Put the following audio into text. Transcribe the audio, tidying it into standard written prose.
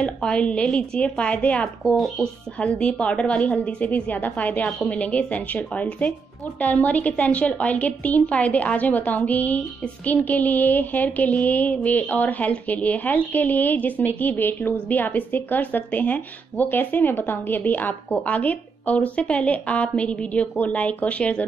Oil ले लीजिए। फ़ायदे आपको उस हल्दी पाउडर वाली हल्दी से भी ज़्यादा फ़ायदे आपको मिलेंगे एसेंशियल ऑयल से। तो turmeric essential oil के 3 फ़ायदे आज मैं बताऊंगी, स्किन के लिए, हेयर के लिए और हेल्थ के लिए। हेल्थ के लिए जिसमें कि वेट लूज़ भी आप इससे कर सकते हैं, वो कैसे मैं बताऊंगी अभी आपको आगे। और उससे पहले आप मेरी वीडियो को लाइक और शेयर ज़रूर।